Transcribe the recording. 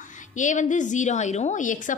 ஏ வந்து 0 ஆயிரும். எக்ஸை.